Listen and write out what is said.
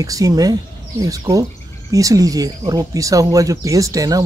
mixie में इसको piece लीजिए और वो पीसा हुआ जो पेस्ट है ना,